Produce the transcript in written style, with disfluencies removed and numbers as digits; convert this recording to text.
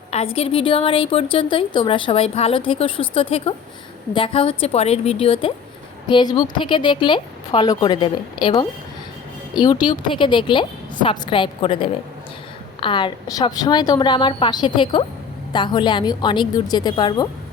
আজকের ভিডিও আমার এই পর্যন্তই। তোমরা সবাই ভালো থেকো, সুস্থ থেকো। দেখা হচ্ছে পরের ভিডিওতে। ফেসবুক থেকে দেখলে ফলো করে দেবে এবং ইউটিউব থেকে দেখলে সাবস্ক্রাইব করে দেবে। আর সবসময় তোমরা আমার পাশে থেকো, তাহলে আমি অনেক দূর যেতে পারবো।